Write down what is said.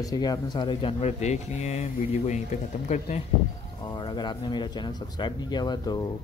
जैसे कि आपने सारे जानवर देख लिए हैं, वीडियो को यहीं पे ख़त्म करते हैं। और अगर आपने मेरा चैनल सब्सक्राइब नहीं किया हुआ तो।